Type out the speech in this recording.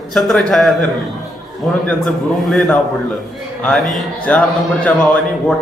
छत्रछाया धरली, म्हणून त्यांचं बुरुंगले नाव पडलं. आणि 4 नंबरच्या भावानी.